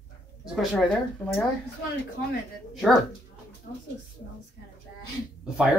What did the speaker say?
There's a question right there from my guy. I just wanted to comment that Sure. It also smells kind of bad. The fire?